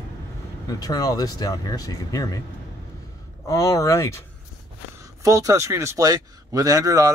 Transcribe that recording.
I'm going to turn all this down here so you can hear me. All right. Full touchscreen display with Android Auto.